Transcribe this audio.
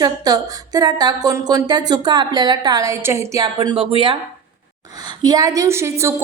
शकतं. तर आता कोणकोणत्या चुका आपल्याला टाळायच्या आहेत ते आपण बघूया. या दिवशी चुकून.